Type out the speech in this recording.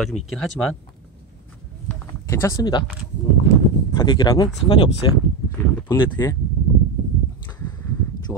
좀 있긴 하지만 괜찮습니다. 가격이랑은 상관이 없어요. 이렇게 본네트에 좀.